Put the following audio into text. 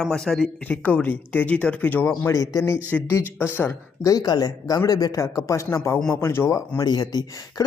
સારી રિકવરી તેજી તરફી જોવા મળી. તેની સીધી જ અસર ગઈકાલે ગામડે બેઠા કપાસના ભાવમાં પણ જોવા મળી હતી.